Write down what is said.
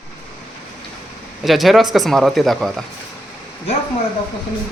अच्छा, झेरॉक्स कसं मारावं ते दाखवा आता. झेरॉक्स मारत कसं.